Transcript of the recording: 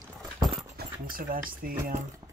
And so that's the